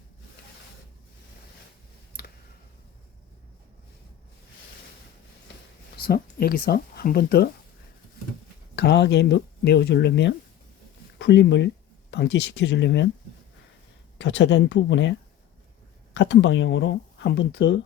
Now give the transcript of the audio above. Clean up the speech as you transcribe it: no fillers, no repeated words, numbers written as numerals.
그래서 여기서 한 번 더 강하게 메워주려면, 풀림을 방지시켜 주려면 교차된 부분에 같은 방향으로 한 번 더.